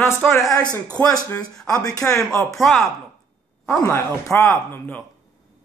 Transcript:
I started asking questions, I became a problem. I'm like, a problem though.